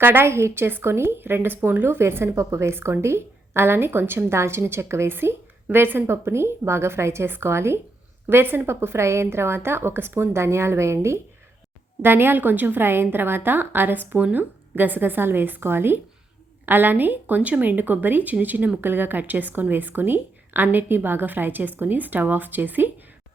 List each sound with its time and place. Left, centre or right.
0.0 s speech: right
2.3 s a woman's voice: right
12.0 s speech: right